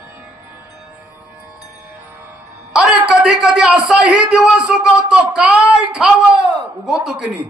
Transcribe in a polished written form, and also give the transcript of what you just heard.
अरे कधी कधी असाही दिवस उगवतो, काय खावं, उगवतो की नाही?